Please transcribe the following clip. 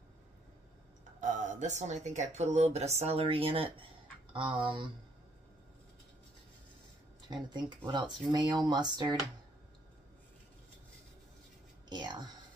This one I think I put a little bit of celery in it. Trying to think what else. Mayo, mustard. Yeah.